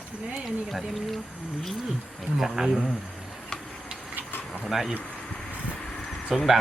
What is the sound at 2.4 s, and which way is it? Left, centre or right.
Speech, centre.